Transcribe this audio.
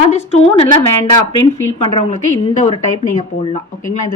மாதிரி ஸ்டோன் எல்லாம் வேண்டாம் அப்படின்னு ஃபீல் பண்ணுறவங்களுக்கு இந்த ஒரு டைப் நீங்கள் போடலாம். ஓகேங்களா? இது.